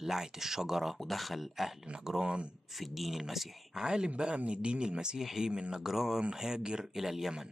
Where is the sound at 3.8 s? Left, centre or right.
Centre.